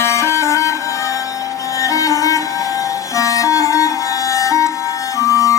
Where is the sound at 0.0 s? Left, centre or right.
Left.